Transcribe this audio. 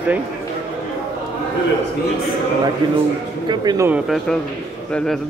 Tem? Aqui no Campinho Novo, presença.